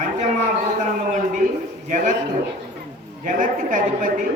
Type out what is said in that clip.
పంచమహాభూతముల వంటి జగత్తుకి అధిపతి.